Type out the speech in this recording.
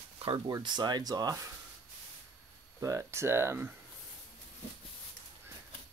Cardboard sides off. But